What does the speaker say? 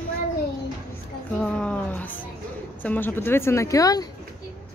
Клас. Це можна подивитися на Кьольн.